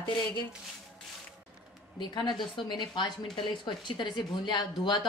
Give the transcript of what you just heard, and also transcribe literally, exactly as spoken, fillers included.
रहेंगे। देखा ना दोस्तों, मैंने पाँच मिनट तक इसको अच्छी तरह से भून लिया। धुआं तो।